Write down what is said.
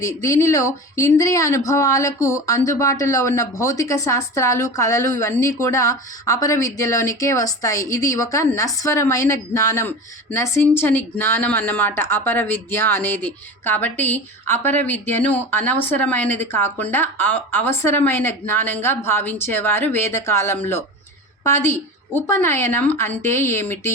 దీనిలో ఇంద్రియ అనుభవాలకు అందుబాటులో ఉన్న భౌతిక శాస్త్రాలు, కళలు ఇవన్నీ కూడా అపర విద్యలోనికే వస్తాయి. ఇది ఒక నశ్వరమైన జ్ఞానం, నశించని జ్ఞానం అన్నమాట అపర విద్య అనేది. కాబట్టి అపర విద్యను అనవసరమైనది కాకుండా అవసరమైన జ్ఞానంగా భావించేవారు వేదకాలంలో. 10. ఉపనయనం అంటే ఏమిటి?